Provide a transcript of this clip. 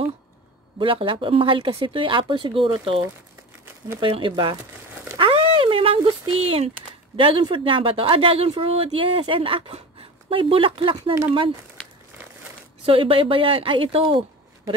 Bulaklak. Mahal kasi ito eh. Apple siguro to. Ano pa yung iba? Ay, may mangosteen. Dragon fruit nga ba to? Ah, dragon fruit. Yes. And apple. May bulaklak na naman. So, iba-iba yan. Ay, ito.